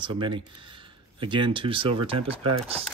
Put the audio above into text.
So many. Again, 2 Silver Tempest packs.